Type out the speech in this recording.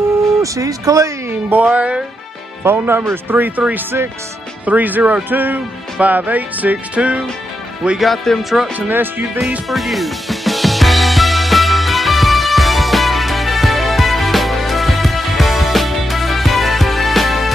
Ooh, she's clean, boy. Phone number is 336-302-5862. We got them trucks and SUVs for you.